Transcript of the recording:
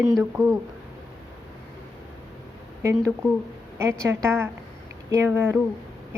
ఎందుకు, ఎచట, ఎవరు.